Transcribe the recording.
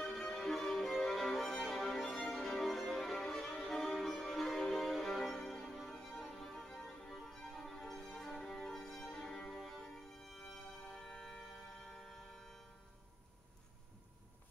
(no speech)